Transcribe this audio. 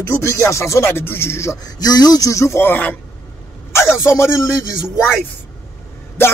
Do big yansh, na so una dey do juju. You use juju for am. How can somebody leave his wife that